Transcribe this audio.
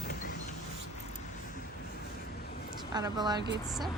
Arabalar geçsin.